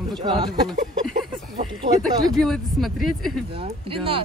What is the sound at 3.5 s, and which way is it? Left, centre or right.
Speech, right.